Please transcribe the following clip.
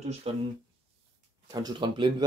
Dann kannst du dran blind